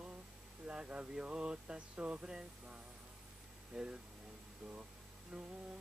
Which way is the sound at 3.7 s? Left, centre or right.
Centre.